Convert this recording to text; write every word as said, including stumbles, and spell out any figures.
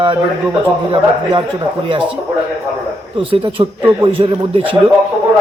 দীর্ঘ বছর ধরে আমরা পূজা অর্চনা করে আসছি, তো সেটা ছোট্ট পরিসরের মধ্যে ছিল।